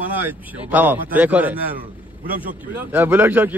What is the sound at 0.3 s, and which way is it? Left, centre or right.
Speech, centre.